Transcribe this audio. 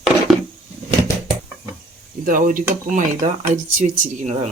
ഇത് 1 കപ്പ് മൈദ അരിച്ച് വെച്ചിരിക്കുന്നതാണ്.